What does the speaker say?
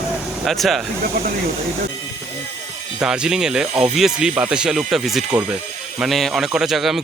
আচ্ছা, দার্জিলিং এলে obviously Batasia লুপটা visit করবে। মানে অনেক কটা জায়গা আমি।